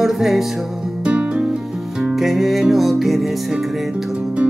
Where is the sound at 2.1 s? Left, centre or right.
Centre.